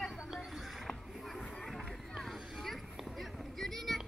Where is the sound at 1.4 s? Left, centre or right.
Centre.